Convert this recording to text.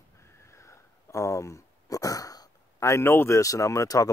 I know this, and I'm going to talk